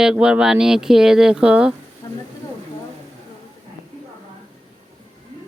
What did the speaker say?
একবার বানিয়ে খেয়ে দেখো।